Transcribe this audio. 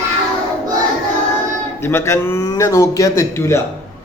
ഇതിമക്കന്നെ നോക്കിയാൽ തെറ്റൂല.